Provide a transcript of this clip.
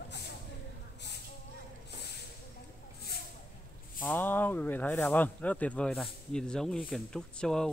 Đó, quý vị thấy đẹp không? Rất là tuyệt vời này, nhìn giống như kiến trúc châu Âu.